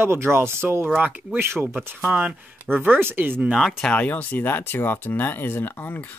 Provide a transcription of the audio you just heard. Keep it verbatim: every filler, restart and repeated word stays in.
Double Draw, Solrock, Wishful Baton. Reverse is Noctowl. You don't see that too often. That is an uncommon.